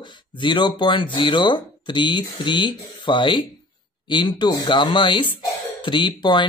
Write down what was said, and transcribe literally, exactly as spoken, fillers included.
zero point zero three three five into gamma is three point.